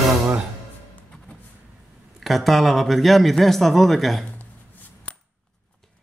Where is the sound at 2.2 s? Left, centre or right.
Centre.